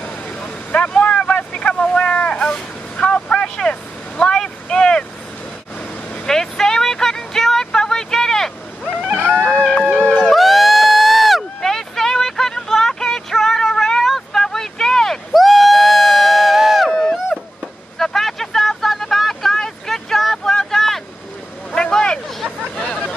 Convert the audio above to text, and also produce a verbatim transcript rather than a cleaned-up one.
That more of us become aware of how precious life is. They say we couldn't do it, but we did it. They say we couldn't blockade Toronto rails, but we did. So pat yourselves on the back, guys. Good job. Well done. Miigwech.